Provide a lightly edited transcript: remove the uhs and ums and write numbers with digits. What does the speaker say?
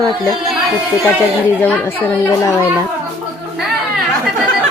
वाटलं प्रत्येकाच्या घरी जाऊन असं रंग लावायला.